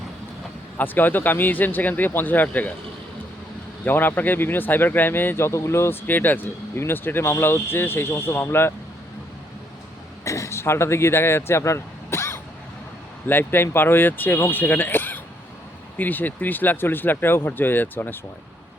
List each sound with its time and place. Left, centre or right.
0.8 s speech: left
3.8 s speech: left
10.2 s speech: left